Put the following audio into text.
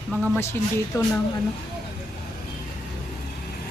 Mga machine dito ng ano.